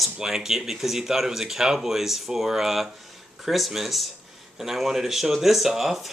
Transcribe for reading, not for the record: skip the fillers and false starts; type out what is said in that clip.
Blanket because he thought it was a Cowboys for Christmas, and I wanted to show this off.